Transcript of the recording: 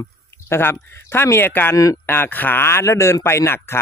นะครับ ถ้ามีอาการขาแล้วเดินไปหนักขา